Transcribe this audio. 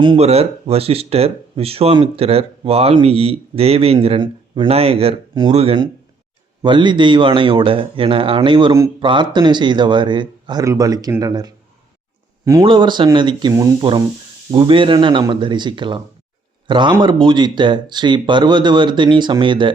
தும்புரர், வசிஷ்டர், விஸ்வாமித்திரர், வால்மீகி, தேவேந்திரன், விநாயகர், முருகன், வள்ளி தெய்வானையோட என அனைவரும் பிரார்த்தனை செய்தவாறு அருள்பாலிக்கின்றனர். மூலவர் சன்னதிக்கு முன்புறம் குபேரனை நம்ம தரிசிக்கலாம். ராமர் பூஜித்த ஸ்ரீ பர்வதவர்தினி சமேத